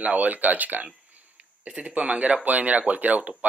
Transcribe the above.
La oil catch can. Este tipo de manguera pueden ir a cualquier autoparte.